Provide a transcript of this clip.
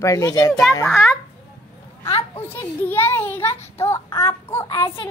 पर ले जाता है। जब आप उसे दिया रहेगा तो आपको ऐसे।